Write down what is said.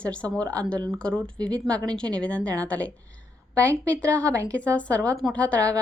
समोर आंदोलन करून विविध मागणींचे निवेदन देण्यात आले. बँक मित्र हा बँकेचा सर्वात मोठा तळागाळातील.